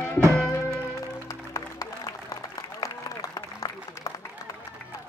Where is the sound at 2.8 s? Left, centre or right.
Left.